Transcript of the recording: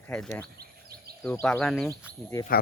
খাই যায়। তো পালা নেই যে।